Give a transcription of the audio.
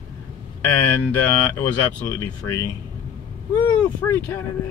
And it was absolutely free. Woo, free candidate!